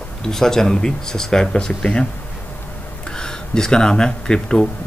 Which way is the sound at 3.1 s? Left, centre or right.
Centre.